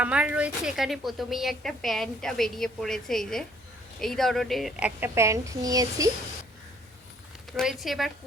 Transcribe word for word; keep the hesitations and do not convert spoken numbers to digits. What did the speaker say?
আমার রয়েছে এখানে প্রথমেই একটা প্যান্টটা বেরিয়ে পড়েছে, এই যে এই ধরনের একটা প্যান্ট নিয়েছি। রয়েছে এবার।